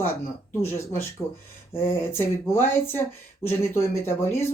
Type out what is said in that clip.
Складно, дуже важко це відбувається, вже не той метаболізм.